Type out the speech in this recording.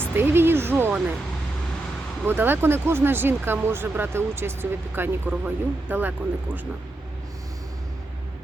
Властиві жони. Бо далеко не кожна жінка може брати участь у випіканні короваю, далеко не кожна.